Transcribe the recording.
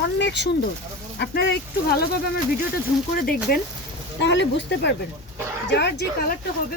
অনেক সুন্দর। আপনারা একটু ভালোভাবে আমার ভিডিওটা জুম করে দেখবেন, তাহলে বুঝতে পারবেন। যার যে কালারটা হবে।